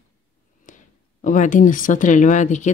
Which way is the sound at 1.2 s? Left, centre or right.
Left.